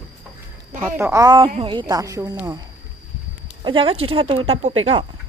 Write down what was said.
Thọ tao o nó ít ta su nó. Ở nhà cái chỉ thọ tu tập bộ bể cọ.